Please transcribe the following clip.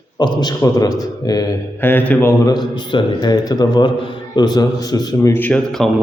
60 kvadrat həyət ev alırıq. Üstəlik həyəti də var. Özəl xüsusi mülkiyyət, kommunal.